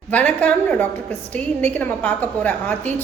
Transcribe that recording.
வணக்கம், நான் doctor Christie. இன்றைக்கி நம்ம பார்க்க போகிற ஆத்தி.